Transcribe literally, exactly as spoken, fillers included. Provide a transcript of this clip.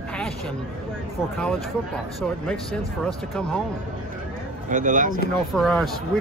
Passion for college football. So it makes sense for us to come home. Uh, the last You know, for us, we